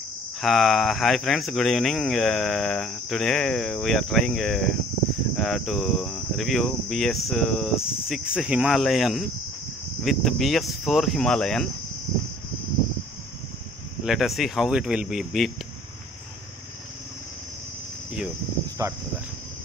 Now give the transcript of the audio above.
Hi friends, good evening. Today we are trying to review BS6 Himalayan with BS4 Himalayan. Let us see how it will be beat. You start, brother.